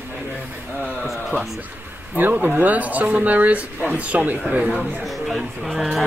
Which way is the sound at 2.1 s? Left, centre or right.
Right.